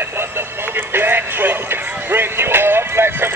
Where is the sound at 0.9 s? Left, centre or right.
Right.